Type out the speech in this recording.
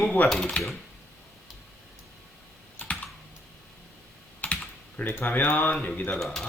리무브가 되게끔 클릭하면 여기다가.